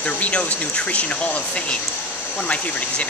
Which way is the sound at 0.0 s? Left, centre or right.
Left.